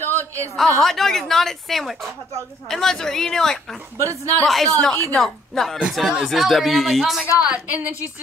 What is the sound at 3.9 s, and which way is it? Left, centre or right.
Speech, right.